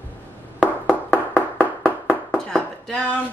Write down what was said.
Tap it down.